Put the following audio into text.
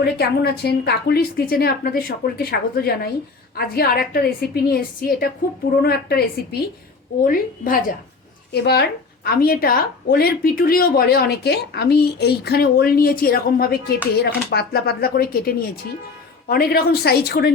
সকলে কেমন আছেন? কাকুলিস কিচেনে আপনাদের সকলকে স্বাগত জানাই। আজকে আর একটা রেসিপি নিয়ে এসেছি। এটা খুব পুরনো একটা রেসিপি, ওল ভাজা। এবার আমি এটা ওলের পিটুলিও বলে অনেকে। আমি এইখানে ওল নিয়েছি, এরকমভাবে কেটে, এরকম পাতলা পাতলা করে কেটে নিয়েছি, অনেক রকম সাইজ করে।